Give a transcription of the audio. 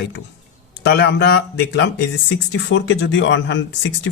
2। তাহলে আমরা দেখলাম এই যে 64কে যদি 164।